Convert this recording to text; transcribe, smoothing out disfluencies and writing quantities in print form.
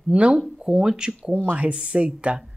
Não conte com uma receita.